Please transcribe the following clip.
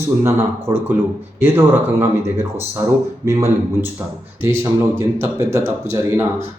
ఉన్న నా కొడుకులు ఏదో రకంగా మీ దగ్గరకు వస్తారు, మిమ్మల్ని ముంచుతారు. దేశంలో ఎంత పెద్ద తప్పు జరిగినా.